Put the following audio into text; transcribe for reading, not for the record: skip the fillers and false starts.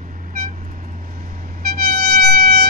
(no speech)